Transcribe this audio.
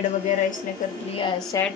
वगैरह इसने कर लिया है सेट।